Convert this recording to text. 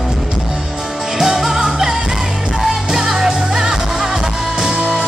Come on, baby, dry your eyes.